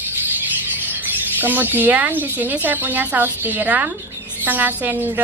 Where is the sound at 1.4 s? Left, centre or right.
Right.